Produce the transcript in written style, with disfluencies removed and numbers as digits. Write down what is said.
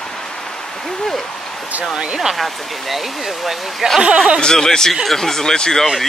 You would. John, you don't have to do that. You can just let me go. Just let you go.